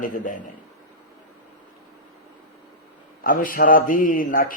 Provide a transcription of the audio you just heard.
নিতে দেয় নাই। আমি সারাদিন না।